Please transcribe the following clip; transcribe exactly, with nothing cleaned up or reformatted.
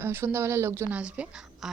সন্ধ্যাবেলা লোকজন আসবে। আর।